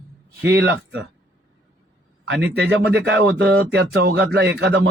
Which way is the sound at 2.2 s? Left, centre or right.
Right.